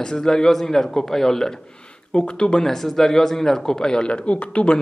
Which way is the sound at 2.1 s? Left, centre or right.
Left.